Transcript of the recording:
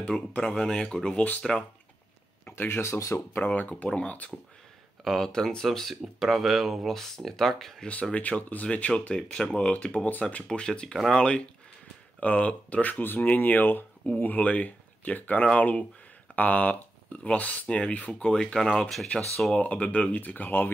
Byl upravený jako do vostra, takže jsem se upravil jako po domácku. Ten jsem si upravil vlastně tak, že jsem zvětšil ty pomocné přepouštěcí kanály, trošku změnil úhly těch kanálů a vlastně výfukový kanál přečasoval, aby byl víc k hlavě.